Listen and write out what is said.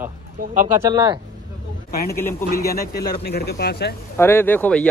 अब कहाँ चलना है? पैंट के लिए हमको मिल गया ना एक टेलर अपने घर के पास है। अरे देखो भैया।